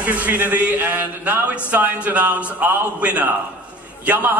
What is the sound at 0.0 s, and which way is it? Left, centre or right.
A man's voice, centre.